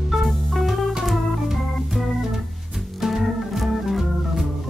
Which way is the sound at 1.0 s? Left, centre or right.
Centre.